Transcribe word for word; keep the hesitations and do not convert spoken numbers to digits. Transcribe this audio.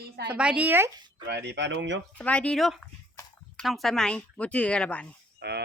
สบายดีไหม สบายดีป้าลุงอยู่ สบายดีดูน้องสายไหมบ่จื้อกันละบาดนี้ เอ